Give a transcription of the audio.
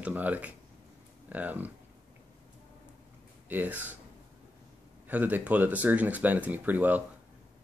Symptomatic. How did they put it? The surgeon explained it to me pretty well.